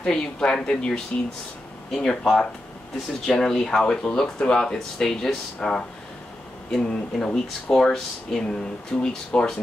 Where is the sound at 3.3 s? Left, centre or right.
Centre.